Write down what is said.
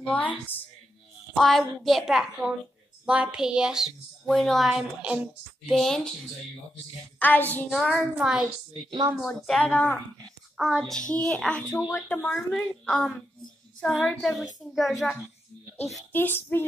Life. I will get back on my PS when I am banned. As you know, my mum or dad aren't here at all at the moment. So I hope everything goes right. If this video